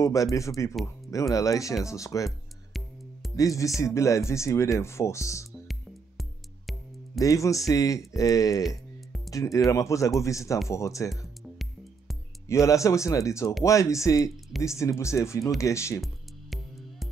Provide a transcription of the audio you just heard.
My beautiful people, make una like, share and subscribe. This visit be like visit wey dem force. They even say Ramaphosa go visit am for hotel. You understand wetin I dey talk? Why be say this Tinubu sef, e no get shame?